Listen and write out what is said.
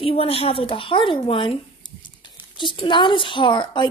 But you want to have like a harder one, just not as hard.